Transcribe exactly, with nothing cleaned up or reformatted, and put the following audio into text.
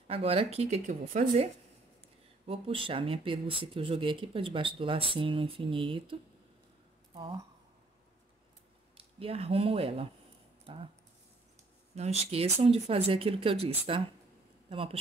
Agora, aqui, o que que eu vou fazer? Vou puxar minha pelúcia que eu joguei aqui pra debaixo do lacinho no infinito, ó. E arrumo ela, tá? Não esqueçam de fazer aquilo que eu disse, tá? Dá uma